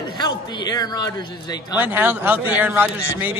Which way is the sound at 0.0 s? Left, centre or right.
Centre.